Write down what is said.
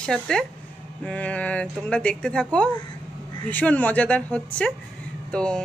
সাথে তোমরা দেখতে থাকো, ভীষণ মজাদার হচ্ছে। তো।